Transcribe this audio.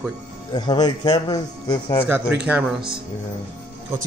Quick. How many cameras? This has It's got 3 cameras. Yeah.